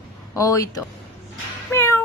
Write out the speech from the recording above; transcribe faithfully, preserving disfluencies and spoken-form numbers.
ওই তো।